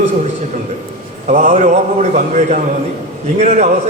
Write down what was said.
സൂക്ഷിച്ചിട്ടുണ്ട്. അപ്പോൾ ആ ഒരു ഓർമ്മ കൂടി പങ്കുവയ്ക്കാൻ തോന്നി. ഇങ്ങനൊരു അവസരം.